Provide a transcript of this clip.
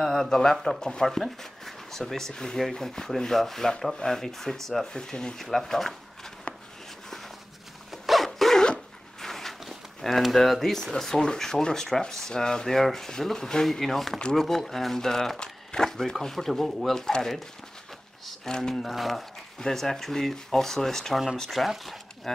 The laptop compartment. So basically here you can put in the laptop, and it fits a 15-inch laptop. And these shoulder straps, they look very, you know, durable and very comfortable, well padded. And there's actually also a sternum strap.